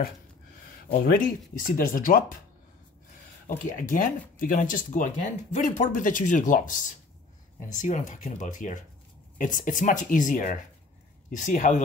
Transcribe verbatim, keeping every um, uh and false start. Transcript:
Already, you see there's a drop. Okay, again, we're gonna just go again. Very important that you use your gloves. And see what I'm talking about here. It's, it's much easier. You see how